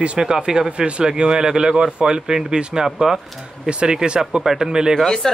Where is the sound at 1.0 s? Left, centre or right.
Right.